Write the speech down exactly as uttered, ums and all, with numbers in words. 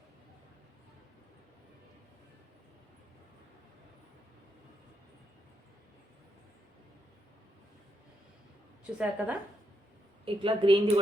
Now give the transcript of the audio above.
చూసారు కదా, ఇట్లా గ్రీన్ది.